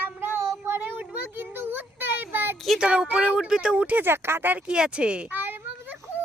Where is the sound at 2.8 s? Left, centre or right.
Centre.